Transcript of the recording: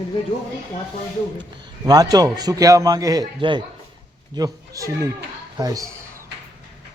વાંચો, શું કહેવા માંગે હે જય. જો સીલી ખાઈશ.